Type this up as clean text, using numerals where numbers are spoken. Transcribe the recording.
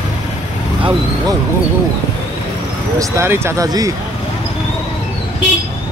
आऊ, wow wow wow, बिस्तारै चाचाजी।